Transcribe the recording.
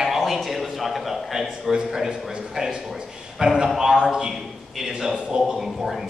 All he did was talk about credit scores, credit scores, credit scores. But I'm going to argue it is of focal importance.